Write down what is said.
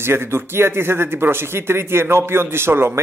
Για την Τουρκία τίθεται την προσεχή Τρίτη ενώπιον της Ολομέλειας.